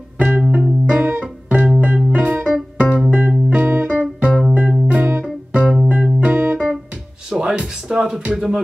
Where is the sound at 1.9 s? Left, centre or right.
Centre.